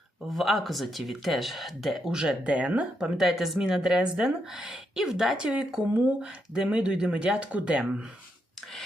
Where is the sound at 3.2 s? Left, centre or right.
Centre.